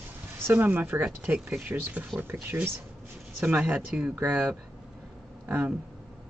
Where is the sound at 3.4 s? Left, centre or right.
Right.